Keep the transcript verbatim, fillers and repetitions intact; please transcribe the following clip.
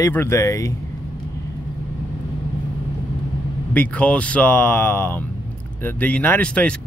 Labor Day because um, the, the United States.